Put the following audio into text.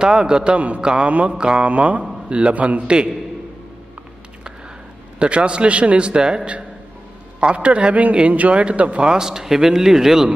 Gatam kama kama labhante. The translation is that after having enjoyed the vast heavenly realm